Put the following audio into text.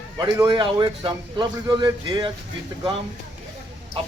વડીલોએ આવો એક સંકલ્પ લીધો છે જે ગીતગામ.